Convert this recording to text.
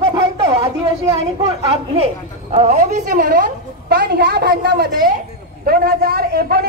भांडतो आदिवासी आणि हे ओबीसी म्हणून, पण ह्या भांडणामध्ये 2019.